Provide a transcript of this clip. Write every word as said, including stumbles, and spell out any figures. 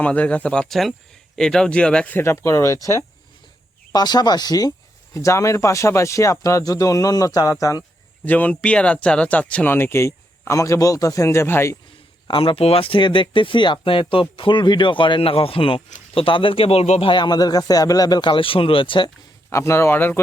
আমাদের কাছে পাচ্ছেন। এটাও geo bag set up করা রয়েছে। পাশাপাশি জামের পাশাপাশি আপনারা যদি অন্য অন্য চারা চান, যেমন পেয়ারার চারা চাচ্ছেন অনেকেই, আমাকে বলতেছেন যে ভাই আমরা প্রবাস থেকে দেখতেছি, আপনি তো ফুল ভিডিও করেন না কখনো। তো তাদেরকে বলবো ভাই আমাদের কাছে অ্যাভেলেবেল কালেকশন রয়েছে, আপনারা অর্ডার করে।